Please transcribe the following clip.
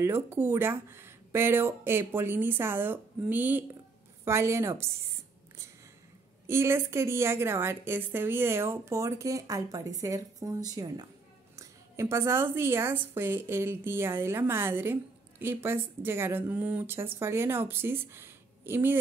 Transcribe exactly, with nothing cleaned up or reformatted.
Locura, pero he polinizado mi Phalaenopsis. Y les quería grabar este video porque al parecer funcionó. En pasados días fue el Día de la Madre y pues llegaron muchas Phalaenopsis y mi